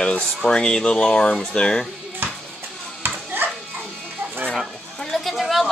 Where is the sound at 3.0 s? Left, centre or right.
Right.